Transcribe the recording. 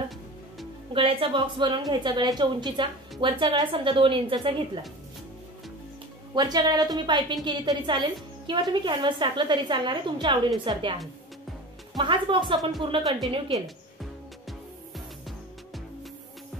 गळ्याचा box बनवून घ्यायचा. गळ्याच्या उंचीचा वरचा गळा समजा 2 इंचाचा घेतला. वरच्या गळ्याला तुम्ही पायपिंग केली तरी चालेल किंवा तुम्ही कॅनव्हास टाकलं तरी चालणार आहे, तुमच्या आवडीनुसार ते आहे. मग हाच बॉक्स आपण पूर्ण कंटिन्यू केला.